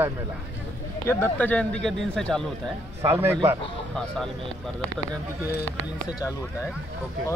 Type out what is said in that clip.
है मेला? ये दत्त जयंती के दिन से चालू होता है। साल में एक बार? हाँ, साल में एक बार दत्त जयंती के दिन से चालू होता है। ओके। और।